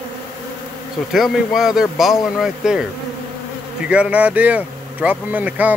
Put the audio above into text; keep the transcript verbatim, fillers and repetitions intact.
So tell me why they're balling right there. If you got an idea, drop them in the comments.